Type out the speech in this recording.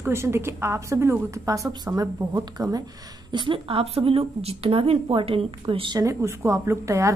Question देखिए, आप सभी लोगों के पास अब समय बहुत कम है, इसलिए आप सभी लोग जितना भी इम्पोर्टेंट क्वेश्चन है उसको आप लोग तैयार।